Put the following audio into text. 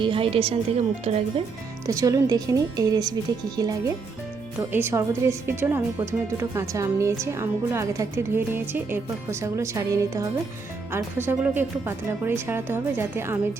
Dehydration থেকে মুক্ত রাখবে। তো চলুন দেখে নিই এই রেসিপিতে কী কী লাগে। তো এই শরবত রেসিপির জন্য আমি প্রথমে দুটো কাঁচা আম নিয়েছি। আমগুলো আগে থাকতে ধুয়ে নিয়েছি। এরপর খোসাগুলো ছাড়িয়ে নিতে হবে। আর খোসাগুলোকে একটু পাতলা করেই ছাড়াতে হবে, যাতে আমের যে